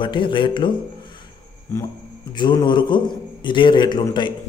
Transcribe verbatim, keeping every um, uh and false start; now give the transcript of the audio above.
కాబట్టి రేట్లు జూన్ వరకు ఇదే రేట్లు ఉంటాయి.